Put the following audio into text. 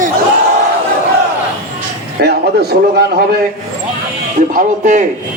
আমাদের স্লোগান হবে যে ভারতে।